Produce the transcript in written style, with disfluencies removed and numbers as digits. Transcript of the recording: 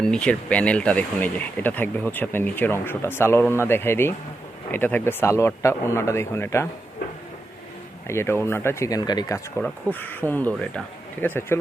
নিচের প্যানেলটা দেখুন, এই যে এটা থাকবে হচ্ছে আপনার নিচের অংশটা। সালোয়ার ওড়না দেখাই দিই, এটা থাকবে সালোয়ারটা, ওড়নাটা দেখুন এটা, এই যে এটা ওড়নাটা চিকেন কারি কাজ করা, খুব সুন্দর এটা, ঠিক আছে। চলুন।